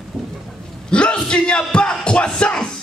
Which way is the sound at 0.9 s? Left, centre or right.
Left.